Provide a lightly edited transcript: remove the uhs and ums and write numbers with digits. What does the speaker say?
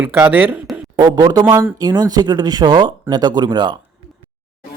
কাদের ও বর্তমান union secretary সহ নেতাকর্মীরা।